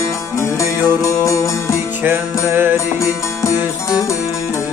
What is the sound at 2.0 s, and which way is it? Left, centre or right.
Music, right.